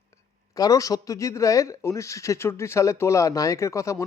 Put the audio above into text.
কারো সত্যজিৎ রায়ের 1966 সালে তোলা নায়কের কথা মনে